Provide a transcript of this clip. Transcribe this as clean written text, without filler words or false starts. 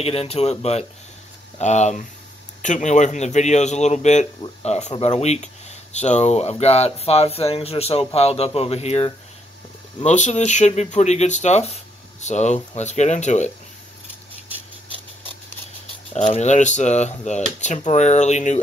Get into it, but took me away from the videos a little bit for about a week. So I've got 5 things or so piled up over here. Most of this should be pretty good stuff, so let's get into it. You'll notice the temporarily new